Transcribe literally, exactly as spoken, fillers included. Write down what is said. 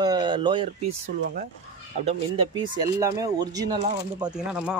Lower piece சொல்லுவாங்க. அப்டம் இந்த piece எல்லாமே ஒரிஜினலாக வந்து பார்த்திங்கன்னா நம்ம.